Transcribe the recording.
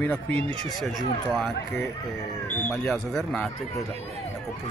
2015 si è aggiunto anche il Magliaso Vernate, la composizione.